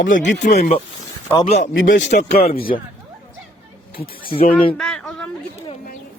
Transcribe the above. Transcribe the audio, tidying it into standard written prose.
Abla gitmeyin bak. Abla bir 5 dakika ver bize. Tut, siz oynayın. Ben o zaman gitmiyorum ben.